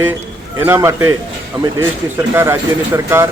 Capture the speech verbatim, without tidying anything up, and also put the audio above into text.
એના માટે અમે દેશની સરકાર, રાજ્યની સરકાર.